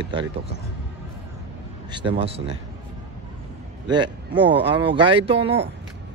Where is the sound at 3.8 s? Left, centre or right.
Centre.